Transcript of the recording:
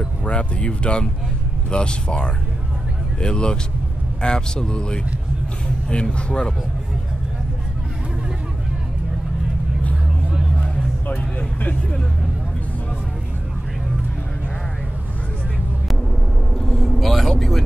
Wrap that you've done thus far. It looks absolutely incredible. Oh, you did. Well, I hope you